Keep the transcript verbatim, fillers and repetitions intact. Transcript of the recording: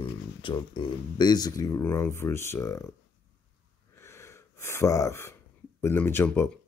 Jump in basically around verse uh, five. But let me jump up.